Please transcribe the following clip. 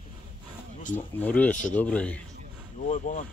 Morio je se dobro i... I ovo je bolan.